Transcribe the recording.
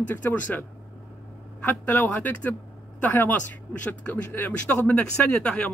تكتبوا رسالة، حتى لو هتكتب تحيا مصر، مش هتاخد منك ثانية تحيا.